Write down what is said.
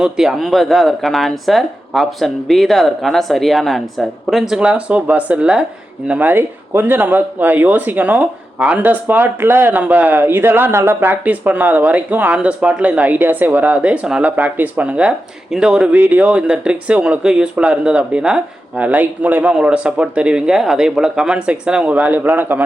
150 தான் அதற்கான answer. Option B தான் அதற்கான சரியான ஆன்சர். புரிஞ்சுங்களா? ஸோ பஸ்ஸில் இந்த மாதிரி கொஞ்சம் நம்ம யோசிக்கணும். ஆன் the ஸ்பாட்டில் நம்ம இதெல்லாம் நல்லா ப்ராக்டிஸ் பண்ணாத வரைக்கும் ஆன் the ஸ்பாட்டில் இந்த ஐடியாஸே வராது. ஸோ நல்லா ப்ராக்டிஸ் பண்ணுங்கள். இந்த ஒரு வீடியோ, இந்த ட்ரிக்ஸு உங்களுக்கு யூஸ்ஃபுல்லாக இருந்தது அப்படின்னா லைக் மூலயமா உங்களோட சப்போர்ட் தெரிவிங்க. அதே போல் கமெண்ட் செக்ஷனில் உங்கள் வேல்யூபிளான கமெண்ட்.